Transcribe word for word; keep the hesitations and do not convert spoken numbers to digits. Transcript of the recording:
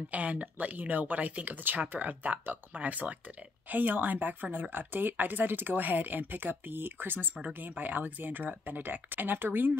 and let you know what I think of the chapter of that book when I've selected it. Hey y'all, I'm back for another update. I decided to go ahead and pick up the Christmas Murder Game by Alexandra Benedict. And after reading